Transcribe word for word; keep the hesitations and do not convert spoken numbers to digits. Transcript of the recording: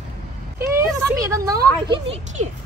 Que isso, amiga? Não, Ai, piquenique.